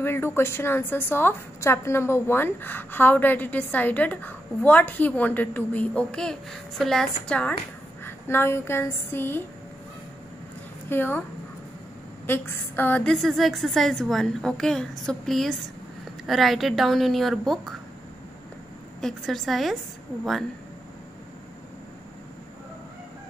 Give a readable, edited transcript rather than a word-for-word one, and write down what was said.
Will do question answers of chapter number 1, how Daddy decided what he wanted to be. Okay, so let's start. Now you can see here this is exercise 1. Okay, so please write it down in your book, exercise 1.